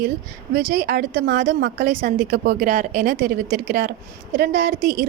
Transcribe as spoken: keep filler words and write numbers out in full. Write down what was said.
விஜய் அடுத்த மாதம் மக்களை சந்திக்கப் போகிறார் என தெரிவித்திருக்கிறார். இரண்டாயிரத்து.